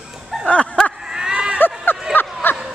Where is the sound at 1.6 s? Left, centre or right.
Left.